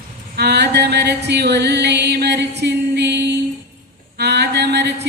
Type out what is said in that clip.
ఆదమరచి ఒల్లై మరిచింది, ఆదమరచి.